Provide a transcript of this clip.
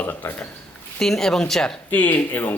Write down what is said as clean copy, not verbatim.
হাজার টাকা। 3 এবং 4। 3 এবং।